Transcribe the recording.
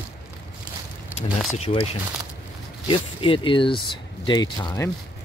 In that situation. If it is daytime,